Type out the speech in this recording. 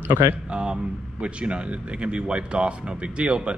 Okay. Which, you know, it can be wiped off, no big deal, but